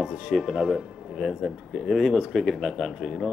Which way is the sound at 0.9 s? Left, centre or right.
Centre.